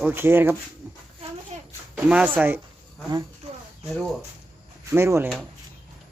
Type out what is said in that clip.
โอเคนะครับ มาใส่ฮะ ไม่รู้ ไม่รั่วแล้ว